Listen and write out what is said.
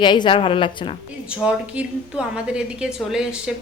Guys আর ভালো লাগছে না। ঝড় কিন্তু আমাদের এদিকে চলে এসছে।